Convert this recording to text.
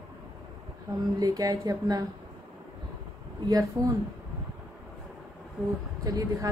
हम लेके आए थे अपना ईयरफोन, तो चलिए दिखा।